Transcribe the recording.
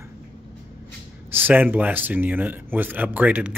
Sandblasting unit with upgraded